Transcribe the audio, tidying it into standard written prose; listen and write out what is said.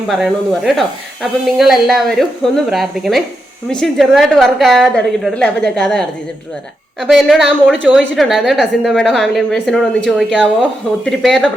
പറയണമെന്ന് പറഞ്ഞു കേട്ടോ. അപ്പം നിങ്ങളെല്ലാവരും ഒന്ന് പ്രാർത്ഥിക്കണേ. മിഷൻ ചെറുതായിട്ട് വർക്കാകാൻ തുടങ്ങിയിട്ടുണ്ടല്ലേ. അപ്പം ഞാൻ കഥ അടച്ചിട്ട് വരാം. അപ്പോൾ എന്നോട് ആ മോള് ചോദിച്ചിട്ടുണ്ടായിരുന്നു കേട്ടോ, സിന്ധുമ്മയുടെ ഫാമിലി മെമ്പേഴ്സിനോടൊന്ന് ചോദിക്കാവോ, ഒത്തിരി പേരുടെ.